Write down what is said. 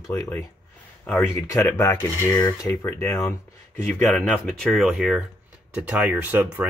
Completely. Or you could cut it back in here, taper it down, because you've got enough material here to tie your subframe.